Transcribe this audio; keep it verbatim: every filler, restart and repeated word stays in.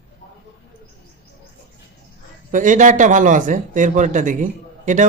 তো এটা একটা ভালো আছে। তো এরপরেরটা দেখি, এটা।